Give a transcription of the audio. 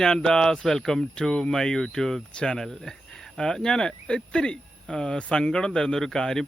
ഞാൻ Das, welcome to my YouTube channel. ഞാൻ ഇത്തിരി സങ്കടം തരുന്നൊരു കാര്യം.